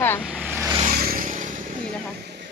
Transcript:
ค่ะ นี่นะคะ